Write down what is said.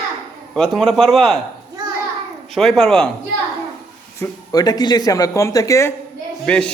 এবার তোমরা পারবা? সবাই পারবা? ওইটা কি লিখছি আমরা? কম থেকে বেশি।